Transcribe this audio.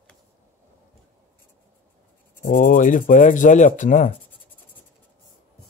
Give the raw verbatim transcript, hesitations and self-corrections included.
Oo Elif, bayağı güzel yaptın ha.